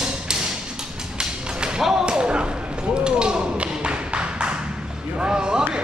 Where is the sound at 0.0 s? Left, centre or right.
Centre.